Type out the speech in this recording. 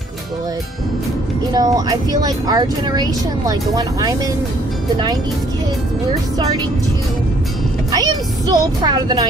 Google it. You know, I feel like our generation, like the one I'm in, the 90s kids, we're starting to... I am so proud of the